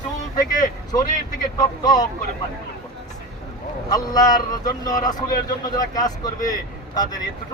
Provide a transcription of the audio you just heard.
চুল থেকে, শরীর থেকে টপ টপ করে পানি পড়তেছে। আল্লাহর জন্য, রাসূলের জন্য যারা কাজ করবে তাদের এতটুকু।